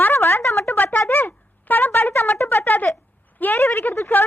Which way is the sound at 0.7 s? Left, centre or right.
Left.